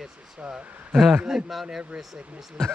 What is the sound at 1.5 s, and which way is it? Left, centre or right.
Speech, centre.